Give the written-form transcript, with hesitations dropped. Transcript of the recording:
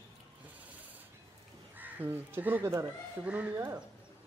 चिकनू किधर है? चिकनू नहीं आया?